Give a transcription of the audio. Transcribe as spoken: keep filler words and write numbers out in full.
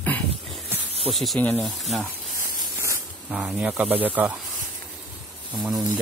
Posisinya nih. Nah, nah ini akar bajakah yang menunjang.